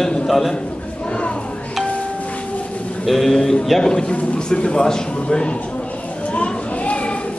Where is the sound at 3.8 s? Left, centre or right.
Centre.